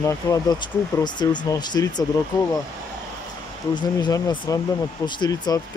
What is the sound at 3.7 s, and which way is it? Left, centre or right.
Speech, centre.